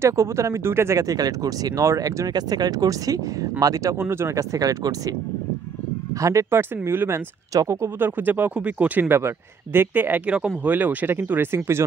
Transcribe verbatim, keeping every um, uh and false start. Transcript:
কবুতর আমি দুইটা জায়গা থেকে কালেক্ট করছি, নর একজনের কাছ থেকে কালেক্ট করছি, মাদিটা অন্যজনের কাছ থেকে কালেক্ট করছি। হান্ড্রেড পার্সেন্ট মিউলিম্যান্স চকো কবুতর খুঁজে পাওয়া খুবই কঠিন ব্যাপার। দেখতে একই রকম হলেও সেটা কিন্তু রেসিং পিজন।